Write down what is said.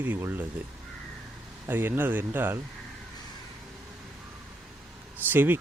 உள்ளது. அது என்னது என்றால், செவி.